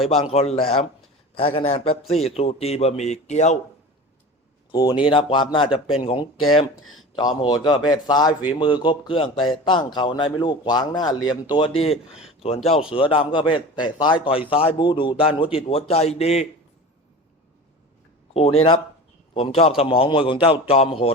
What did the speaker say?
บางคนแหลม แพ้คะแนนเป๊ปซี่ซูจีบะหมี่เกี๊ยว คู่นี้นะความน่าจะเป็นของเกม จอมโหดก็เพศซ้ายฝีมือครบเครื่องเตะตั้งเข่าในไม่ลูกขวางหน้าเหลี่ยมตัวดี ส่วนเจ้าเสือดำก็เพศเตะซ้ายต่อยซ้ายบูดูด้านหัวจิตหัวใจดี คู่นี้นะครับ ผมชอบสมองมวยของเจ้าจอมโหด